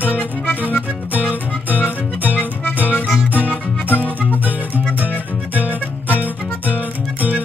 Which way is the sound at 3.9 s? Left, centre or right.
Right.